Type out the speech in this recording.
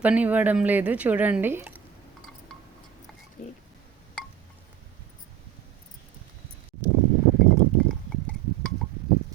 ఇవ్వడం లేదు చూడండి.